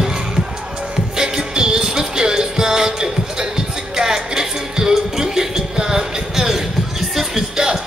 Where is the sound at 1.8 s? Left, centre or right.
Centre.